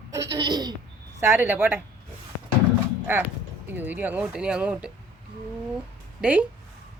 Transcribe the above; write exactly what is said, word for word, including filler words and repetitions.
സാരമില്ല, പോട്ടെ. ആ, അയ്യോ, ഇനി അങ്ങോട്ട്, ഇനി അങ്ങോട്ട്. അയ്യോ, ഡേയ്.